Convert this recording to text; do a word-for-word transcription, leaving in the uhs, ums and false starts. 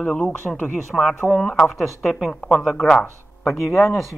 Looks into his smartphone after stepping on the grass. Pagyvenęs.